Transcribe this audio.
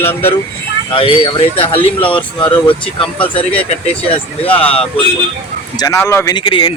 అందరూ ఎవరైతే హలీం లవర్స్ ఉన్నారో వచ్చి కంపల్సరీగా ఇక్కడ టేస్ట్ చేయాల్సిందిగా కోరుకుంటున్నాను. జనాల్లో వినికిడి.